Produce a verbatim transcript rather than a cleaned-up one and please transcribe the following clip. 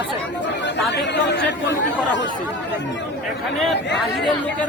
আছে, তাদেরকে হচ্ছে কমিটি করা হয়েছে। এখানে বাহিরের লোকের।